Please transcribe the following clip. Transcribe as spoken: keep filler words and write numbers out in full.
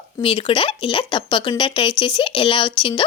మీరు కూడా ఇలా తప్పకుండా ట్రై చేసి ఎలా వచ్చిందో.